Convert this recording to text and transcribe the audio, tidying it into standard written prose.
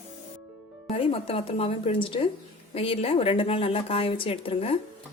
இந்த மாதிரி மொத்த வத்தல் மாவையும் பிழிஞ்சிட்டு வெயிலில் ஒரு 2 நாள் நல்லா காய வச்சு எடுத்துருங்க.